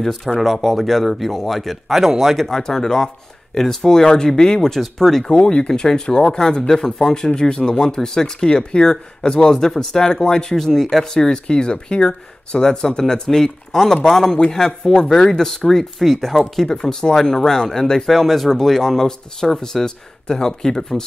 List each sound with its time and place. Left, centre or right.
0.0 s speech: centre
2.0 s speech: centre
2.3 s speech: centre
5.3 s speech: left
8.4 s speech: left; by 11.1 s centre
11.1 s speech: left; by 16.3 s centre
16.7 s speech: left
18.0 s speech: centre